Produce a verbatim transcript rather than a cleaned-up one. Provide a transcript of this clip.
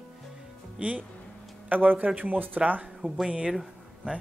E agora eu quero te mostrar o banheiro, né?